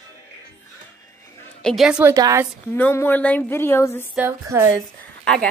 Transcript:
And guess what, guys? No more lame videos and stuff, because I got